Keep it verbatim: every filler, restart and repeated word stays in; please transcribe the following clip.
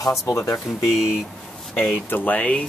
Possible that there can be a delay.